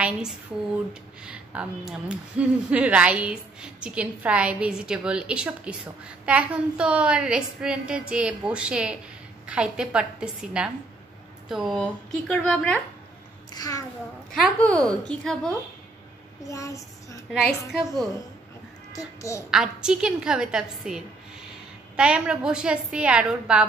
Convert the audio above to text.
Chinese food, rice, chicken fry, vegetable এসব কিছু। তা এখন তো আর রেস্টুরেন্টে যে বসে খাইতে পারতেছি না, তো কি করবো আমরা? খাবো। কি খাবো? রাইস খাবো আর চিকেন খাবে তাপসির। তাই আমরা বসে আছি। আর ওর বাবা।